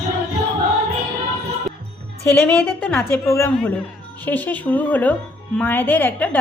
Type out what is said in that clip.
ছেলে মেয়েদের তো নাচের প্রোগ্রাম হলো, শেষে শুরু হলো মায়েদের একটা।